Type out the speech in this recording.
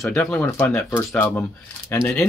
So I definitely want to find that first album. And then